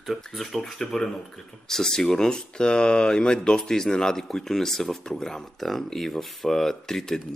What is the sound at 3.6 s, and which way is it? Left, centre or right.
Speech, centre.